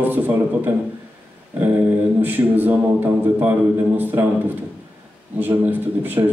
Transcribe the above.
Ale potem no, siły ZOMO tam wyparły demonstrantów. To możemy wtedy przejść.